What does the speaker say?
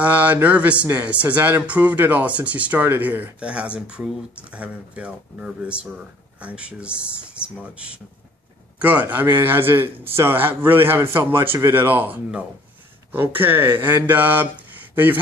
Nervousness, has that improved at all since you started here? That has improved. I haven't felt nervous or anxious as much. Good. I mean, has it, so I really haven't felt much of it at all? No. Okay, and now you've